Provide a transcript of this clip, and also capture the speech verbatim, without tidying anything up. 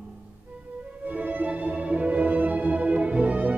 (no speech)